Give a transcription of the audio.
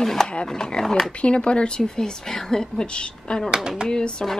Even have in here? We have a peanut butter Too Faced palette, which I don't really use, so we're